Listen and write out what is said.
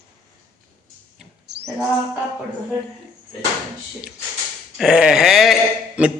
त्याला कापड. हे मी.